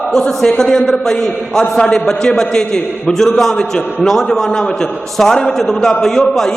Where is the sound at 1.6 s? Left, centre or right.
Left.